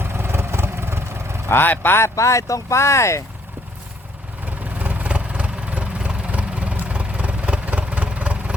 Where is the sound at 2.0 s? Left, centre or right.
Left.